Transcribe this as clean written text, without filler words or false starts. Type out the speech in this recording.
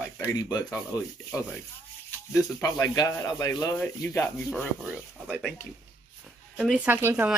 Like $30. I was like, this is probably like God. I was like, Lord, you got me for real, for real. I was like, thank you. And these chocolates are.